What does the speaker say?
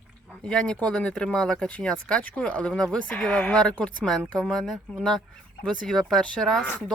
Я ніколи не тримала каченя з качкою, але вона висиділа, вона рекордсменка в мене. Вона висиділа перший раз.